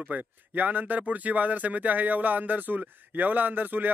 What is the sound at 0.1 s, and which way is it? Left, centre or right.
Speech, right.